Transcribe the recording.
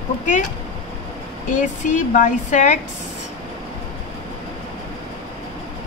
Okay, AC bisects.